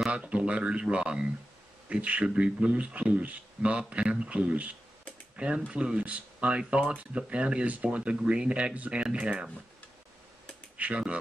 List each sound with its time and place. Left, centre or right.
0.1 s speech: centre
5.3 s typing: centre
5.7 s speech: centre
10.8 s speech: centre